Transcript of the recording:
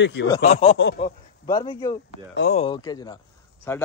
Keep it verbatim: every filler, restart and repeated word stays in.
Barbecue. Oh, okay جناب۔ ساڈا۔